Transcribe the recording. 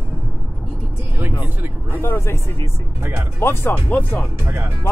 You like Into the Groove? I thought it was AC/DC. I got it. Love Song, Love Song. I got it.